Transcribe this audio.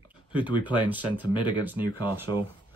Who do we play in centre mid against Newcastle?